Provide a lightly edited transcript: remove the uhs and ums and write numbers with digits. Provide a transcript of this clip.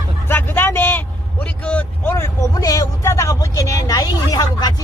자, 그 다음에 우리 그 오늘 5분에 웃자다가 보니까 나영이하고 같이.